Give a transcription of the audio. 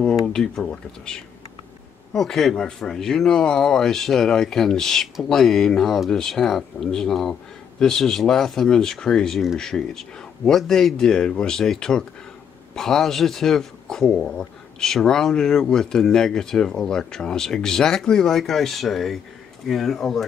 A little deeper look at this. Okay, my friends, you know how I said I can explain how this happens. Now, this is Lathaman's Crazy Machines. What they did was they took positive core, surrounded it with the negative electrons, exactly like I say in